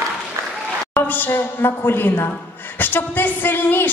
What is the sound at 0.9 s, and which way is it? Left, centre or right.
A woman's voice, left.